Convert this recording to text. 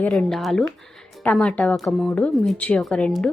2 ఆలు, టమాటా ఒక 3, మిర్చి ఒక 2.